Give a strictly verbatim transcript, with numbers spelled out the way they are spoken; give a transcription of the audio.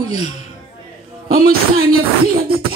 How much time you fail the test?